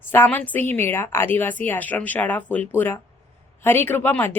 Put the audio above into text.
સામંતસિંહ મેળા, આદિવાસી આશ્રમ શાળા ફૂલપુરા, હરિકૃપા માધ્યમિક.